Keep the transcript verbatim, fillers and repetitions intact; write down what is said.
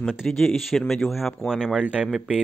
मत लीजिए। इस शेयर में जो है आपको आने वाले टाइम में पे।